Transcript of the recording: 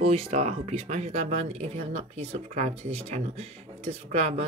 Before we start, I hope you smash that button. If you have not, please subscribe to this channel. Hit the subscribe button.